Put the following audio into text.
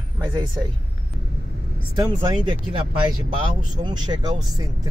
Mas é isso aí. Estamos ainda aqui na Paes de Barros, vamos chegar ao centro.